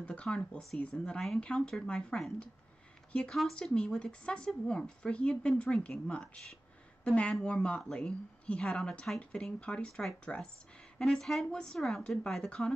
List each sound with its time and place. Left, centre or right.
0.0 s a woman's voice: centre